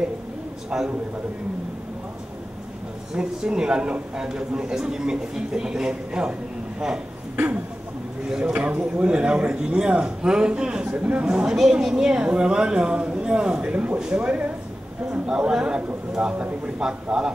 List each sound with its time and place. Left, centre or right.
0.7 s a woman's voice: centre
3.2 s a woman's voice: centre
8.3 s a woman's voice: centre
8.5 s a woman's voice: right
15.2 s a woman's voice: centre